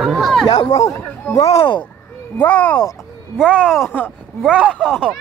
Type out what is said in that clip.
Y'all roll, roll, roll, roll, roll.